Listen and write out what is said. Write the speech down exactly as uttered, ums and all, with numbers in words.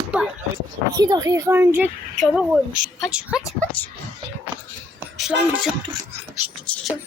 İki dakika önce köpek koymuş. Kaç kaç kaç. Şuradan gideceğim, dur. Şuradan.